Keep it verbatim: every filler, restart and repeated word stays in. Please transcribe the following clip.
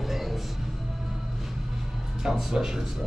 Things. Count sweatshirts though.